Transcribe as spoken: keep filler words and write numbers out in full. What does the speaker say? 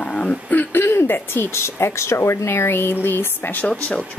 Um, that teach extraordinarily special children.